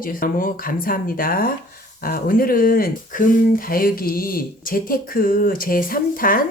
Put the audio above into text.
주셔서 너무 감사합니다. 오늘은 금다육이 재테크 제3탄.